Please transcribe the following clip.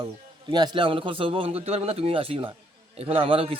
তুমি আসলে আমার খরচ হবো, ফোন করতে পারবো না, তুমি আসিও না। এখন আমারও কিছু।